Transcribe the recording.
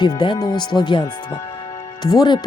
Південного слов'янства. Твори.